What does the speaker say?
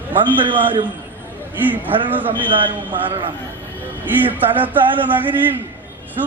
മന്ത്രിമാരും ഈ ഭരണ സംവിധാനവും മാറണം. ഈ തലസ്ഥാന നഗരിയിൽ.